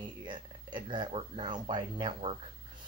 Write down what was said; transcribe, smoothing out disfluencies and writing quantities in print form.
Network now by network.